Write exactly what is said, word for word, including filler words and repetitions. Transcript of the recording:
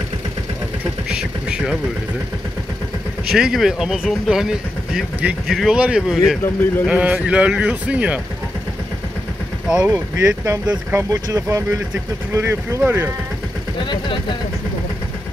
Abi çok şıkmış ya böyle de. Şey gibi Amazon'da hani gir- giriyorlar ya böyle. Vietnam'da ilerliyorsun. Ha, ilerliyorsun ya. Ahu Vietnam'da, Kamboçya'da falan böyle tekne turları yapıyorlar ya. Evet evet evet.